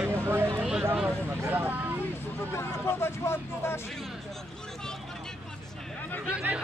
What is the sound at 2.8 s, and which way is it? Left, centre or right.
Speech, left.